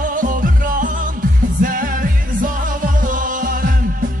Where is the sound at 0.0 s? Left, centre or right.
Right.